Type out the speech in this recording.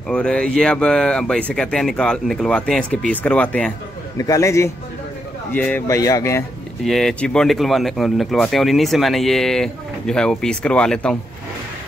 और ये अब भाई से कहते हैं निकलवाते हैं, इसके पीस करवाते हैं। निकालें जी, ये भाई आ गए हैं, ये चिपबोर्ड निकलवाते हैं और इन्हीं से मैंने ये जो है वो पीस करवा लेता हूँ।